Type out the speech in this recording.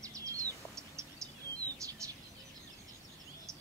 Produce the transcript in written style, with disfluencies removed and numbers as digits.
(no speech)